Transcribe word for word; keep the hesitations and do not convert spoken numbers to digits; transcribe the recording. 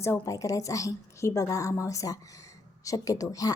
उपाय करायचा आहे. ही बघा अमावस्या, शक्यतो ह्या.